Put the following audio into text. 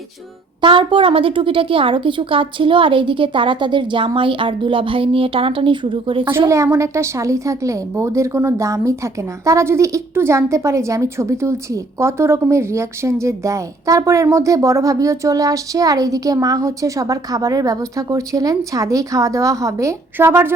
তারপর আমাদের টুকিটাকি আরো কিছু কাজ ছিল, আর এইদিকে তারা তাদের জামাই আর দুলাভাই নিয়ে টানাটানি শুরু করেছে। আসলে এমন একটা শালি থাকলে বউদের কোনো দামই থাকে না। তারা যদি একটু জানতে পারে যে আমি ছবি তুলছি, কত রকমের রিয়াকশন যে দেয়। তারপর এর মধ্যে বড় ভাবিও চলে আসছে, আর এইদিকে মা হচ্ছে সবার খাবারের ব্যবস্থা করছিলেন, ছাদেই খাওয়া দাওয়া হবে সবার।